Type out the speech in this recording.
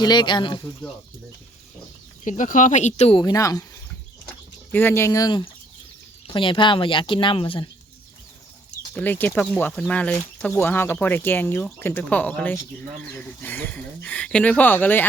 ขี้เหล็กอัน สุดยอดขี้เหล็ก ขึ้นไปขอผักอีตู่พี่น้อง อยู่เฮือนยายเงิง พ่อใหญ่พามว่าอยากกินนำว่าซั่น ก็เลยเก็บผักบั่วเพิ่นมาเลย ผักบั่วเฮาก็พอได้แกงอยู่ ขึ้นไปพ้อก็เลย กินน้ำก็ได้กินหมดนะ ขึ้นไปพ้อก็เลย